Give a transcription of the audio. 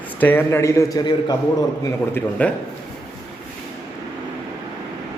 സ്റ്റെയറിന്റെ അടിയിൽ ചെറിയൊരു cupboard work ഇങ്ങനെ കൊടുത്തിട്ടുണ്ട്.